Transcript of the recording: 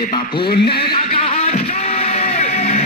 बापू नैना का हाथ छोड़।